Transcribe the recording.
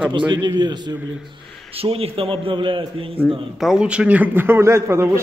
Последнюю версию, блин. Что у них там обновляют, я не знаю. Да лучше не обновлять, потому